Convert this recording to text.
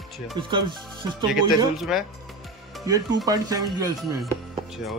अच्छा। इसका भी सिस्टम ये कितने जूल्स में? ये 2.7 ज्वेल्स में है। अच्छा।